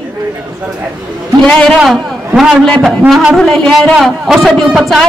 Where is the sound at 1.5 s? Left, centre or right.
Left.